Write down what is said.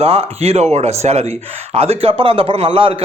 தான் ஹீரோவோட சேலரி. அதுக்கப்புறம் அந்த படம் நல்லா இருக்கா?